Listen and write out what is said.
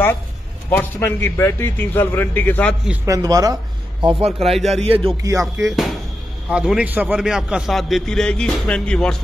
साथ वॉट्समैन की बैटरी 3 साल वारंटी के साथ ईस्टमैन द्वारा ऑफर कराई जा रही है, जो कि आपके आधुनिक सफर में आपका साथ देती रहेगी। ईस्टमैन की।